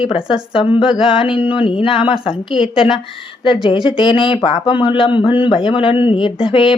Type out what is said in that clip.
ప్రశస్తంబుగా నిన్ను నీ నామ సంకీర్తన చేసితేనే పాపములంబున్ భయములను నిర్ధవే.